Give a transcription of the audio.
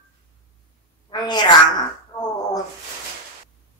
Pangeran.